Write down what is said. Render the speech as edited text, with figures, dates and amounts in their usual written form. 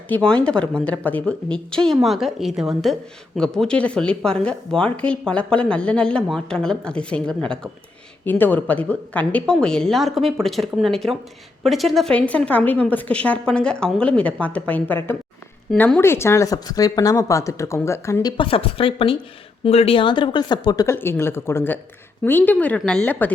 சக்தி வாய்ந்த ஒரு மந்திரப்பதிவு. நிச்சயமாக இது உங்கள் பூஜையில் சொல்லி பாருங்கள். வாழ்க்கையில் பல பல நல்ல நல்ல மாற்றங்களும் அதிசயங்களும் நடக்கும். இந்த ஒரு பதிவு கண்டிப்பாக உங்கள் எல்லாருக்குமே பிடிச்சிருக்கும்னு நினைக்கிறோம். பிடிச்சிருந்த friends and family மெம்பர்ஸ்க்கு ஷேர் பண்ணுங்கள். அவங்களும் இதை பார்த்து பயன்பெறட்டும். நம்முடைய சேனலை சப்ஸ்கிரைப் பண்ணாமல் பார்த்துட்ருக்கோங்க, கண்டிப்பாக சப்ஸ்கிரைப் பண்ணி உங்களுடைய ஆதரவுகள் சப்போர்ட்டுகள் எங்களுக்கு கொடுங்க. மீண்டும் ஒரு நல்ல பதிவு.